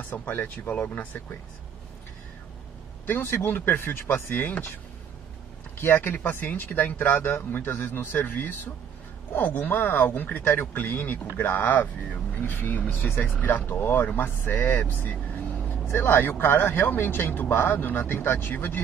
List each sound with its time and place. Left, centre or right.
0.1 s speech: left
3.1 s speech: left
5.8 s speech: left